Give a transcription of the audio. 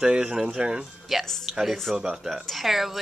Day as an intern? Yes. How do you feel about that? Terribly.